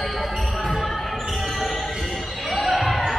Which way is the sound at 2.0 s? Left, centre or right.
Centre.